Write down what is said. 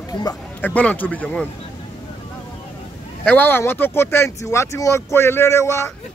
Kímbà ẹgbọ́n náà tóbi jẹ̀wọ́n mi. Ẹ wá wá àwọn tó kó tẹ́ǹtì wá tí wọ́n kó eléré wá.